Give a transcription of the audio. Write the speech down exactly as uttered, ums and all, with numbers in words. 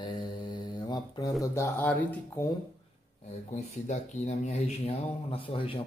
É uma planta da Ariticum, é conhecida aqui na minha região, na sua região.